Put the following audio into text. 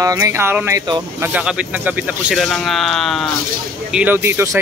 Ngayong araw na ito, nagkakabit na po sila ng ilaw dito sa